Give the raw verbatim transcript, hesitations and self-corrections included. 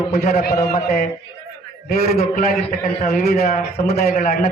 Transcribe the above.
ಪೂಜಾರಪ್ಪರು ಮತ್ತೆ ದೇವರಿಗೆ ಒಕ್ಕಲಾಗಿರ್ತಕ್ಕಂಥ ವಿವಿಧ ಸಮುದಾಯಗಳ ಅಣ್ಣ.